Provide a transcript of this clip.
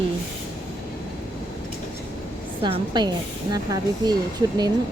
38นะคะพี่ๆชุดเน้น